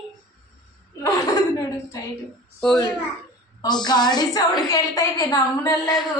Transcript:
ನೋಡು ನೋಡು ಸ್ಟೈಲು. ಓ, ಗಾಡಿ ಸೌಂಡ್ ಕೇಳ್ತಾ ಇದೆ ನಮ್ಮನೆಲ್ಲ ಅದು.